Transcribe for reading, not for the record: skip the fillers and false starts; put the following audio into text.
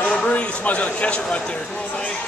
Let her breathe. Somebody's got to catch it right there. Come on, man.